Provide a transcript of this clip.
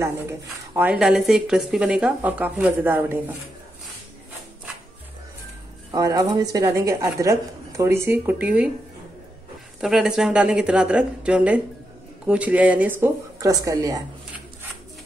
डालेंगे। ऑयल डालने से एक क्रिस्पी बनेगा और काफ़ी मज़ेदार बनेगा। और अब हम इसमें डालेंगे अदरक थोड़ी सी कुटी हुई। तो फ्रेंड इसमें हम डालेंगे इतना अदरक जो हमने कूच लिया, यानी इसको क्रश कर लिया है।